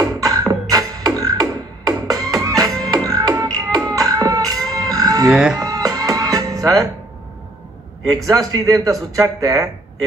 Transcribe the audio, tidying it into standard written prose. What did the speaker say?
Sir, exhaust ಇದೆ ಅಂತ switch ಹಾಕ್ತೆ.